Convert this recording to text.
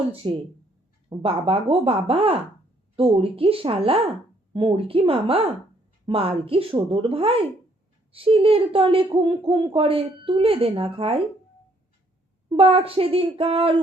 বলছে, বাবা গো বাবা, তোর কি শালা, মোর কি মামা, মার কি সদর ভাই, শিলের তলে খুম খুম করে তুলে দে না খাই। বাঘ সেদিন কার।